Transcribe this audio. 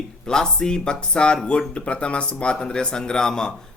Plassey, Buxar, Wood, ಪ್ರಥಮ ಸ್ವಾತಂತ್ರ್ಯ ಸಂಗ್ರಾಮ.